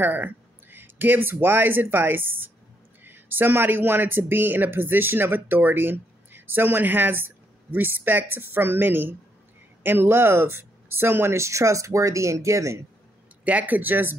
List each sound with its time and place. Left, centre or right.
0.0 s speech: right
13.4 s speech: right